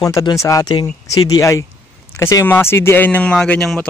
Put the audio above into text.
Punta dun sa ating CDI. Kasi yung mga CDI ng mga ganyang motor,